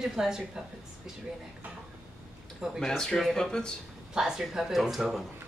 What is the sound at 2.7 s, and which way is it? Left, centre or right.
Speech, centre.